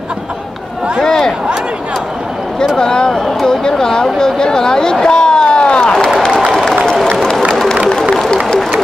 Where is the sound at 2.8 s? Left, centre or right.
Centre.